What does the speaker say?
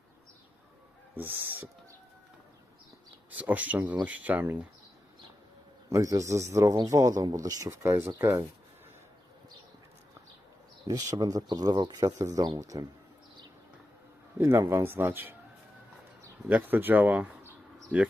Z oszczędnościami. No i też ze zdrową wodą, bo deszczówka jest ok. Jeszcze będę podlewał kwiaty w domu tym. I dam Wam znać, jak to działa, jak.